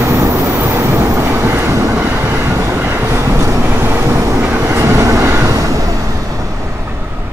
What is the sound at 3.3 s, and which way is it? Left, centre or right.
Vehicle, right.